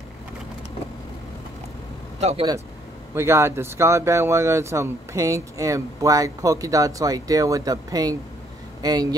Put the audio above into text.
So here it is. We got the Scarlet Bandwagon, some pink and black polka dots right there with the pink and